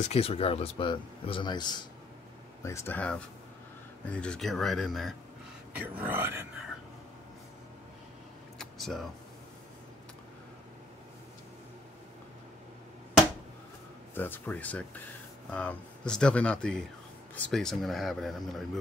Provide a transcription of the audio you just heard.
This case regardless, but it was a nice to have. And you just get right in there. Get right in there. So that's pretty sick. This is definitely not the space I'm going to have it in. I'm going to be moving.